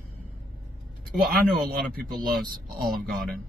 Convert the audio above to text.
Well, I know a lot of people love Olive Garden.